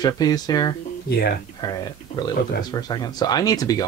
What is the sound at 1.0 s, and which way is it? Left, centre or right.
Speech, left.